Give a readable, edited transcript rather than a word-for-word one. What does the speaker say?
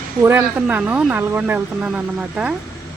ఊరు వెళ్తున్నాను, నల్గొండ వెళ్తున్నాను అన్నమాట.